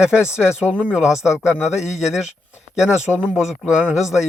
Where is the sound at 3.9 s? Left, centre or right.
Centre.